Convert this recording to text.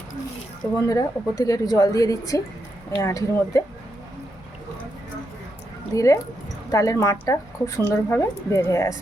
তো বন্ধুরা, ওপর থেকে একটু জল দিয়ে দিচ্ছি এই আঁঠির মধ্যে, দিলে তালের মাঠটা খুব সুন্দরভাবে বের হয়ে আসবে।